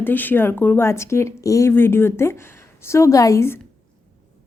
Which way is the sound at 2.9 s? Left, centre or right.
Left.